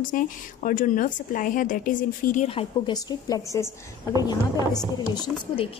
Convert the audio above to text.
हैं और जो नर्व सप्लाई है that is inferior hypogastric plexus. अगर यहाँ पे आप इसके रिलेशंस को देखें।